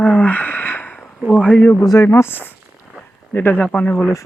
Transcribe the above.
Ohio গোজাইমাস, যেটা জাপানে বলে।